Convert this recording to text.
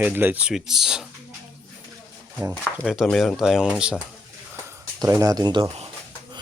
Headlight switch. Yan. So ito, meron tayong isa. Try natin to.